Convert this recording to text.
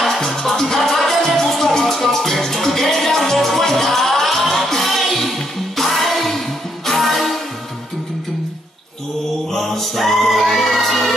A nadie le gusta el café, ella me buena. Ay, ay, ay. Tomasa.